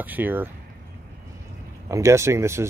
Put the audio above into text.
Here. I'm guessing this is